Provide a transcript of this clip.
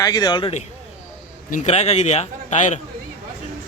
ಆಗಿದೆ ಆಲ್ರೆಡಿ. ನಿನ್ ಕ್ರ್ಯಾಕ್ ಆಗಿದೆಯಾ ಟೈರ್?